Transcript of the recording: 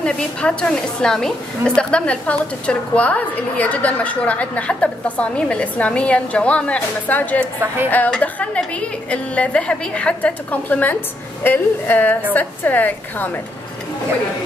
به pattern إسلامي، استخدمنا ال palette التركواز اللي هي جدا مشهورة عندنا حتى بالتصاميم الإسلامية، الجوامع، المساجد. ودخلنا به الذهبي حتى to complement ال set كامل.